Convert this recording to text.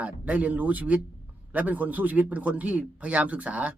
ได้เรียนรู้ชีวิต และเป็นคนสู้ชีวิตเป็นคนที่พยายามศึกษา